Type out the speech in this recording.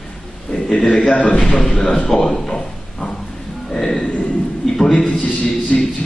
Ed è legato al discorso dell'ascolto, no? I politici si